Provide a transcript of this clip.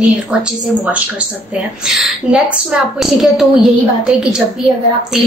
Hair को अच्छे से वॉश कर सकते हैं। नेक्स्ट मैं आपको, ठीक है, तो यही बात है कि जब भी अगर आप तेल